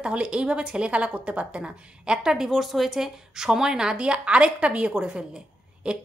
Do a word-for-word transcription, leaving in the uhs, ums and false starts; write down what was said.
তাহলে এইভাবে ছেলে খেলা করতে পারতে না। একটা ডিভোর্স হয়েছে, সময় না দিয়ে আরেকটা বিয়ে করে ফেললে।